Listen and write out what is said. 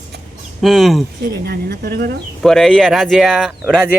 হুম। পরে ইয়া রাজিয়া রাজিয়া।